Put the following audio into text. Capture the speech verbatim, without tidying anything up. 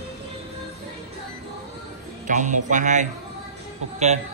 Chọn một và hai. Ok.